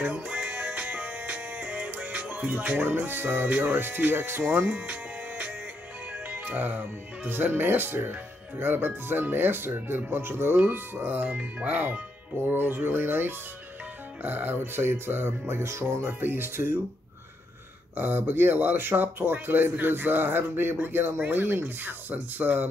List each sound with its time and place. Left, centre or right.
0.0 s music: right
2.8 s speech: right
3.8 s speech: right
4.6 s speech: right
6.3 s speech: right
16.0 s speech: right
17.9 s speech: right